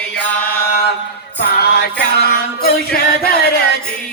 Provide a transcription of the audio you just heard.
ಪಾಶಾಂಕುಶಧರ.